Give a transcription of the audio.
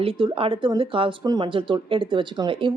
மல்லித்தூள், அடுத்து வந்து 1/4 ஸ்பூன் மஞ்சள் தூள் எடுத்து வச்சுக்கோங்க.